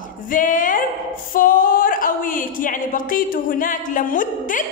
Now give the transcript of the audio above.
There for a week، يعني بقيت هناك لمدة.